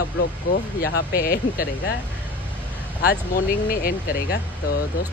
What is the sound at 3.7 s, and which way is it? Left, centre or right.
Speech, left.